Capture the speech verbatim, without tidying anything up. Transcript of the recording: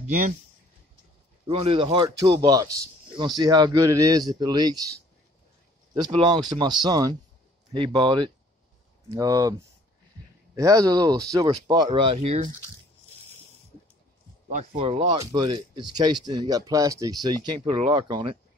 Again, we're gonna do the Hart toolbox. We're gonna see how good it is if it leaks. This belongs to my son. He bought it. Um, it has a little silver spot right here, like for a lock, but it, it's cased in, it got plastic, so you can't put a lock on it.